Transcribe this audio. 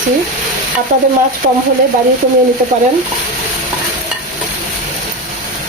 আপনাদের মাছ কম হলে বাড়িয়ে কমিয়ে নিতে পারেন।